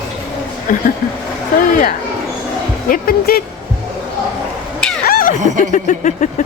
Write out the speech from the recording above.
소유야, 예쁜 짓.